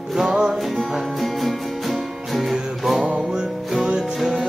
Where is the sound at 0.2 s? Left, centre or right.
Centre.